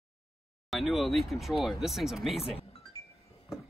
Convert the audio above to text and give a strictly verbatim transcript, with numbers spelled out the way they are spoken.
My new Elite controller. This thing's amazing.